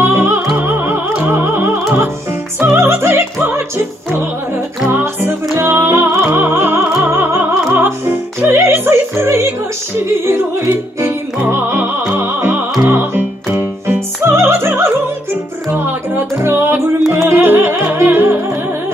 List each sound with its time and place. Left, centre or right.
0.0 s music: right
2.6 s opera: right
4.8 s music: right